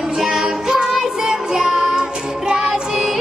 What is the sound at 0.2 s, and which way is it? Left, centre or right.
Music, centre.